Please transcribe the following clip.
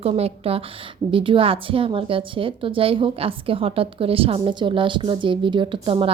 এরকম একটা ভিডিও আছে আমার কাছে। তো যাই হোক, আজকে হঠাৎ করে সামনে চলে আসলো যে ভিডিওটা তো আমার।